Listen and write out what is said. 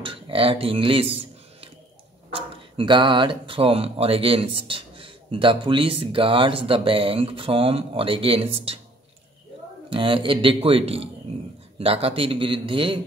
At English. Guard from or against. The police guards the bank from or against a dacoity. ডাকাতির বিরুদ্ধে।